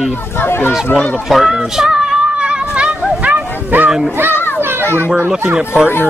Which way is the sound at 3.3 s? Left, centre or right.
Right.